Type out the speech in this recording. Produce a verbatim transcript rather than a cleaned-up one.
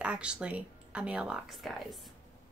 Actually a mailbox, guys.